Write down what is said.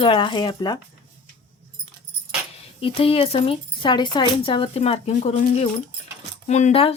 गळा आहे आपला. इथंही असं मी 6.5 इंचावरती मार्किंग करून घेऊन मुंडा.